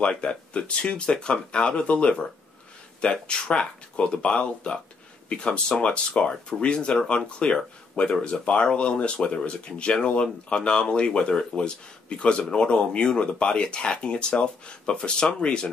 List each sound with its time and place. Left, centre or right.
0.0 s speech: centre